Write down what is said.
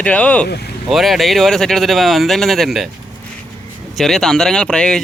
ഓ, ഓരോ ഡെയിലി ഓരോ സെറ്റ് എടുത്തിട്ട് എന്തെങ്കിലും തരണ്ടേ? ചെറിയ തന്ത്രങ്ങൾ പ്രയോഗിച്ച്.